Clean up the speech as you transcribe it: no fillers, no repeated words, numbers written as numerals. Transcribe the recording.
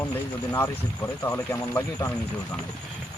Phone দেই, যদি না রিসিভ করে তাহলে কেমন লাগে এটা আমি নিজেও জানি।